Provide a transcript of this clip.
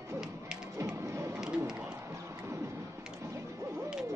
Ooh.